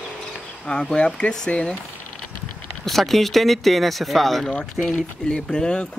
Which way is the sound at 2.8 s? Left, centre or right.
Centre.